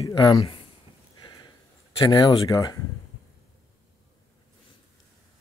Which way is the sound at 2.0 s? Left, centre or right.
Centre.